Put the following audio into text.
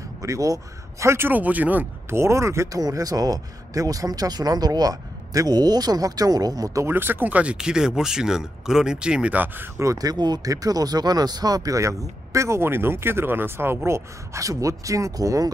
그리고 활주로 부지는 도로를 개통을 해서 대구 3차 순환도로와 대구 5호선 확장으로 뭐 더블 역세권까지 기대해 볼 수 있는 그런 입지입니다. 그리고 대구 대표 도서관은 사업비가 약 600억 원이 넘게 들어가는 사업으로 아주 멋진 공원.